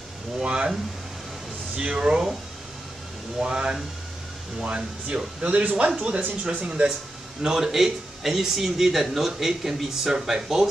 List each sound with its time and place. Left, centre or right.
0.4 s a sound: right
2.0 s speech: centre
3.3 s speech: right
6.7 s speech: right